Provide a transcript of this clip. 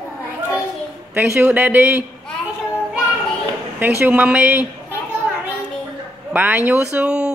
Thank you, Daddy. Thank you, Mommy. Buy new shoe.